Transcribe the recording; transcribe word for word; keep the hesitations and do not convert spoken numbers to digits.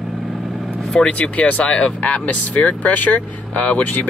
forty-two P S I of atmospheric pressure, uh, which you